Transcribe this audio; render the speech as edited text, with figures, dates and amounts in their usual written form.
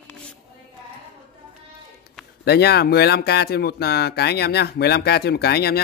Đây nhá, 15k trên một cái anh em nhá, 15k trên một cái anh em nhá.